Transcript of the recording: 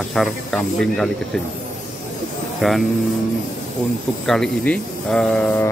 Pasar Kambing Kaligesing. Dan untuk kali ini